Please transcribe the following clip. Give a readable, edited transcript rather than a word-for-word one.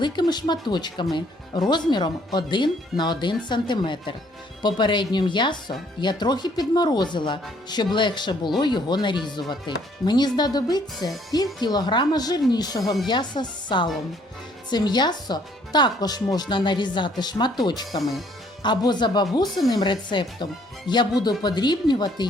Великими шматочками розміром 1 на 1 см. Попередньо м'ясо я трохи підморозила, щоб легше було його нарізувати. Мені знадобиться пів кілограма жирнішого м'яса з салом. Це м'ясо також можна нарізати шматочками, або за бабусиним рецептом я буду подрібнювати.